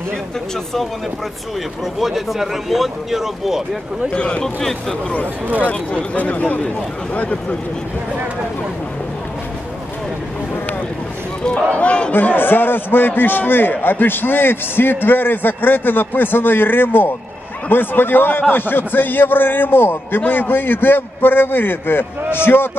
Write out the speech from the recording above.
Вхід тимчасово не працює, проводяться ремонтні роботи. Вступіться трохи. Зараз ми обійшли, всі двері закриті, написано «ремонт». Ми сподіваємося, що це євроремонт, і ми йдемо перевірити, що там.